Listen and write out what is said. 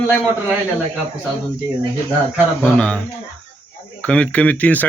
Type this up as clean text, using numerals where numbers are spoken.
लय मोठा राहिलेला आहे कापूस अजून, ते हे खराब. हो ना, कमीत कमी 3.